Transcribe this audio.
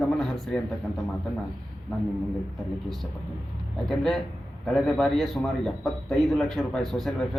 ಗಮನ ಹರಿಸ್ರಿ ಅಂತಕ್ಕಂಥ ಮಾತನ್ನು ನಾನು ನಿಮ್ಮ ಮುಂದೆ ತರಲಿಕ್ಕೆ ಇಷ್ಟಪಡ್ತೀನಿ. ಯಾಕೆಂದರೆ ಕಳೆದ ಬಾರಿಯೇ ಸುಮಾರು 75 ಲಕ್ಷ ರೂಪಾಯಿ ಸೋಷಿಯಲ್ ವೆಲ್ಫೇರ್.